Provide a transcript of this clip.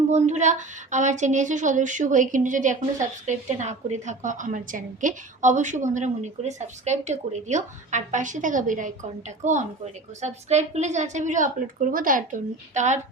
বন্ধুরা, আমার চ্যানেলে সদস্য হয়ে কিন্তু যদি এখনও সাবস্ক্রাইবটা না করে থাকো আমার চ্যানেলকে, অবশ্যই বন্ধুরা মনে করে সাবস্ক্রাইবটা করে দিও আর পাশে থাকা বেল আইকনটাকেও অন করে রেখো। সাবস্ক্রাইব করলে যা যা ভিডিও আপলোড করবো তার।